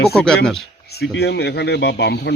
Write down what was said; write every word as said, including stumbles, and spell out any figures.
পক্ষকে আপনার? সিপিএম এখানে বা বামফ্রন্ট।